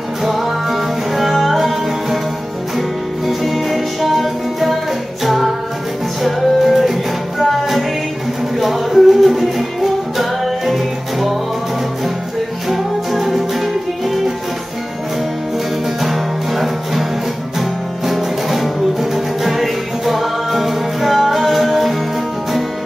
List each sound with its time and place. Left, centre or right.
0.2 s music: centre
3.3 s music: centre
12.6 s music: centre
16.0 s music: centre